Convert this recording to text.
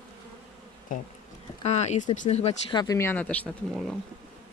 Tak. A jest napisane chyba cicha wymiana też na tumulu.